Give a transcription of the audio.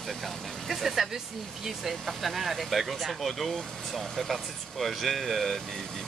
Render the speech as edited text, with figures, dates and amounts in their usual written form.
Fait quand même. Qu'est-ce que ça veut signifier, ça, être partenaire avec Bien, grosso modo, on fait partie du projet des